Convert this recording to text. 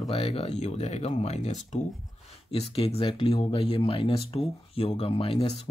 आएगा, ये हो जाएगा -2, इसके एग्जैक्टली होगा ये -2, ये होगा -1।